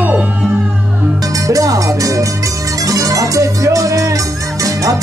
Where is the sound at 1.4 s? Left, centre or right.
Right.